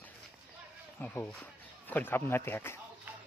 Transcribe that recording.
โอ้โห คนขับเหงื่อแตก